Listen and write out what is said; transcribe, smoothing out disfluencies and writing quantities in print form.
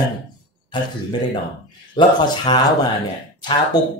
ทั้งคืนไม่ได้นอน แล้วพอเช้ามาเนี่ยเช้าปุ๊บ